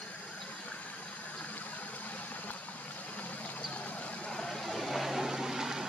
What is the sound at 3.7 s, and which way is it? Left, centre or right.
Vehicle, left.